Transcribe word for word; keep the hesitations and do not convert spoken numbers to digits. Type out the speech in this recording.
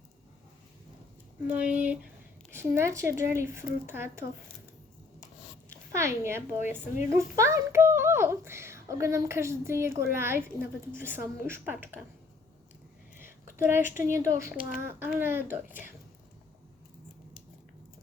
No i jeśli znacie Jelly Fruita, to fajnie, bo jestem jego fanką. Oglądam każdy jego live i nawet wysłałam mu już paczkę, która jeszcze nie doszła, ale dojdzie.